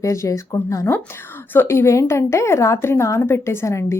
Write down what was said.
చేసుకుంటున్నాను. సో ఇవేంటంటే రాత్రి నానబెట్టేశానండి.